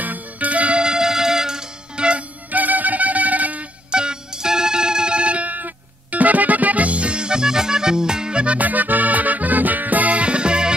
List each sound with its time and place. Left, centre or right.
0.0 s music: right
0.8 s music: centre
2.5 s music: right
3.9 s music: centre
8.5 s music: right